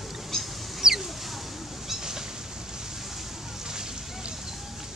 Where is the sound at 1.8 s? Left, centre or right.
Centre.